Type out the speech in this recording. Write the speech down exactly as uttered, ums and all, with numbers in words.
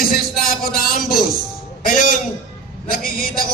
Beses na ako na-ambush. Ngayon, nakikita ko.